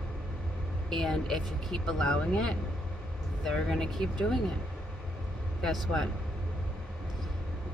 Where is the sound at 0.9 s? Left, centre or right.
Centre.